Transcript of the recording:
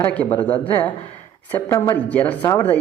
ಬರೋದಾದರೆ, ಸೆಪ್ಟೆಂಬರ್ 2000.